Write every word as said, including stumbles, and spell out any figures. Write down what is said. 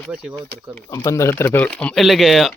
પછી વાવતર કરવું. પંદર સત્તર ફેબ્રુઆરી એટલે કે.